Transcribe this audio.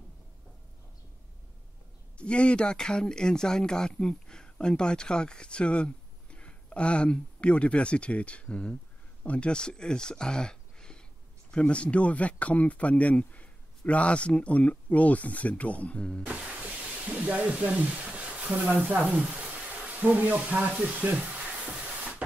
Jeder kann in seinem Garten einen Beitrag zur Biodiversität. Und das ist, wir müssen nur wegkommen von den Rasen- und Rosensyndrom. Da ist dann, könnte man sagen, homöopathische.